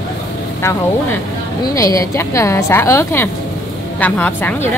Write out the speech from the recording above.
Tàu hũ nè, cái này chắc sả ớt ha, làm hộp sẵn vậy đó.